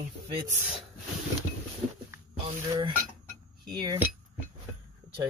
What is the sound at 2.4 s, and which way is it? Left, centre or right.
Speech, centre.